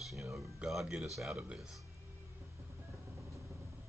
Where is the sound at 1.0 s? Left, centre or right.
Centre.